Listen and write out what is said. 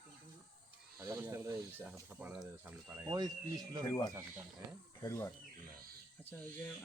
সাড়ে পাঁচটা আমরা এই পাড়ার সামনে পাড়ায়। ওই স্কুলের পাশে আছে। হ্যাঁ। খেরুয়ার। না। আচ্ছা, ওই যে।